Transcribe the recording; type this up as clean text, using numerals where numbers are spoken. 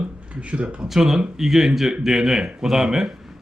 그 휴대폰. 저는 이게 이제 내 뇌, 그 다음에.